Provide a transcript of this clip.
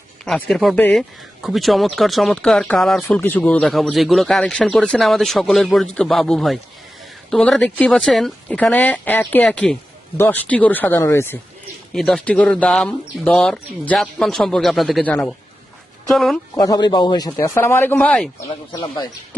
আজকের পর্বে খুবই চমৎকার চমৎকার কালারফুল কিছু গরু দেখাবো, যেগুলো কালেকশন করেছেন আমাদের সকলের পরিচিত বাবু ভাই। তো বন্ধুরা দেখতেই পাচ্ছেন, এখানে একে একে 10টি গরু সাজানো রয়েছে। এই 10টি গরুর দাম, দর, জাতমান সম্পর্কে আপনাদেরকে জানাবো। চলুন কথা বলি বাবু ভাইয়ের সাথে। আসসালামু আলাইকুম ভাই। ওয়ালাইকুম সালাম ভাই।